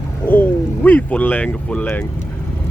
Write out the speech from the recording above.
โอ้ยฝนแรงกับฝนแรง